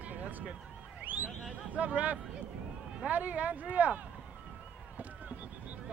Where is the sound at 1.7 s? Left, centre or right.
Right.